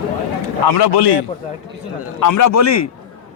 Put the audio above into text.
আমরা বলি।